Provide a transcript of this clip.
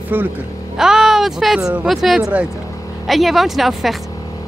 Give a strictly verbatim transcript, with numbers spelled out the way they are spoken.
Vrolijker. Oh, wat vet, uh, wat vet. Kleurrijker. En jij woont in Overvecht?